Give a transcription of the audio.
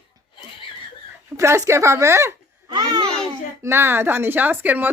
Prize কে পাবে? না, তানিশা আজকের মতো।